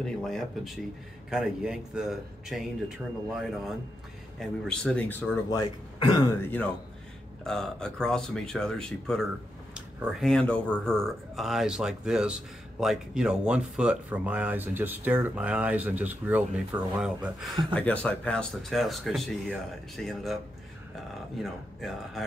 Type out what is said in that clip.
Lamp, and she kind of yanked the chain to turn the light on, and we were sitting sort of like, across from each other. She put her hand over her eyes like this, like, 1 foot from my eyes, and just stared at my eyes and just grilled me for a while. But I guess I passed the test because she ended up, hiring.